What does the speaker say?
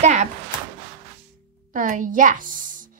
Dab. Yes.